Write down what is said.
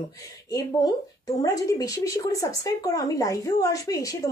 এবং তোমরা যদি বেশি বেশি করে সাবস্ক্রাইব করো, আমি লাইভেও আসবে, এসে।